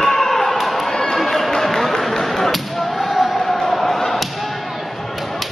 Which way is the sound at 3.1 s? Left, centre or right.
Centre.